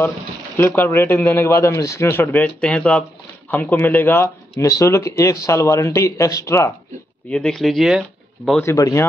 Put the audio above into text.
और फ्लिपकार्ट रेटिंग देने के बाद हम स्क्रीनशॉट भेजते हैं तो आप हमको मिलेगा निःशुल्क 1 साल वारंटी एक्स्ट्रा। ये देख लीजिए, बहुत ही बढ़िया।